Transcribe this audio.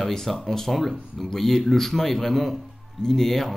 Ça ensemble. Donc vous voyez, le chemin est vraiment linéaire.